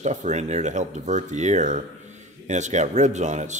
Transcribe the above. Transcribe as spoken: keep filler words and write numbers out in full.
Stuffer in there to help divert the air, and it's got ribs on it.